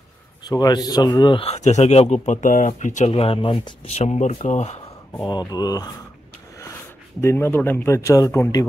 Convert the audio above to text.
So guys चल रहा, जैसा कि आपको पता है अभी चल रहा है मंथ दिसंबर का, और दिन में तो टेम्परेचर 21।